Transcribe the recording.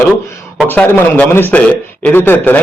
ఒకసారి మనం గమనిస్తే ఏదైతే